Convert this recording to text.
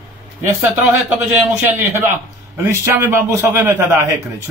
Jeszcze trochę to będziemy musieli chyba liściami bambusowymi te dachy kryć.